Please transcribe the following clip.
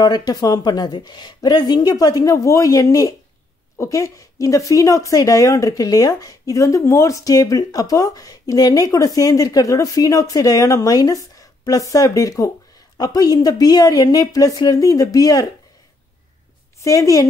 ப்ராடக்டை ஃபார்ம் பண்ணாது. வேறஸ் இங்கே பார்த்தீங்கன்னா ONA, okay, இந்த ஃபீனாக்சைடு அயான் இருக்கு இல்லையா, இது வந்து மோர் ஸ்டேபிள். அப்போது இந்த எண்ணெய் கூட சேர்ந்து இருக்கிறதோட ஃபீனாக்சைடு அயானை மைனஸ் ப்ளஸ்ஸாக இப்படி இருக்கும். அப்போ இந்த பிஆர் என்ஏ ப்ளஸ்லேருந்து இந்த பிஆர் சேர்ந்து.